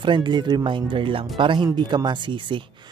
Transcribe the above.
Friendly reminder lang para hindi ka masisi.